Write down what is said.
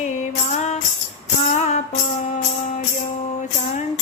આપજો. સંત.